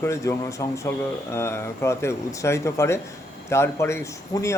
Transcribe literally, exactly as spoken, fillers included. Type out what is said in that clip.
করে যৌন সংসর্গ করাতে উৎসাহিত করে। তারপরে শকুনি।